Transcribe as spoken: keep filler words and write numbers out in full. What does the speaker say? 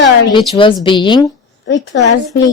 Which was being Which was.